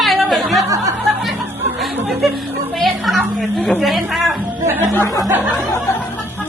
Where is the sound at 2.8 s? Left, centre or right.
Centre.